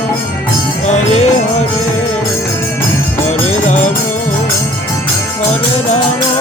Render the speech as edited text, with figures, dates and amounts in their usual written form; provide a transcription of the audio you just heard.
Hare Hare, Hare Rama, Hare Rama.